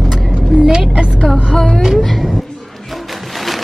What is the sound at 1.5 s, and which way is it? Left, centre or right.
Speech, centre.